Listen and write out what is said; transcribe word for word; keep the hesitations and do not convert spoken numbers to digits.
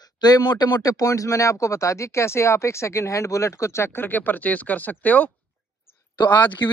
तो ये मोटे मोटे पॉइंट्स मैंने आपको बता दिए कैसे आप एक second hand bullet को चेक करके परचेज कर सकते हो। तो आज की।